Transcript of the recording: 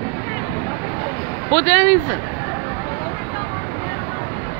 Put it inside.